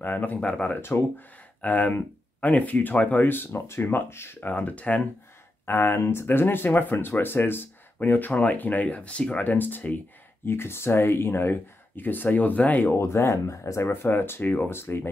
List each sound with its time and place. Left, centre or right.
0.0 s speech: left
0.7 s speech: left
4.4 s speech: left
5.7 s speech: left
10.4 s speech: left
12.0 s speech: left
12.9 s speech: left
13.8 s speech: left